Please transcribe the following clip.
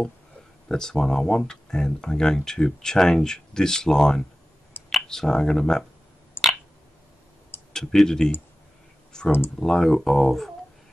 That's the one I want, and I'm going to change this line. So I'm going to map turbidity from low of